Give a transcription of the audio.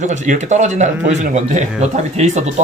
무조건 이렇게 떨어진다는 보여주는 건데 여탑이 돼 있어도.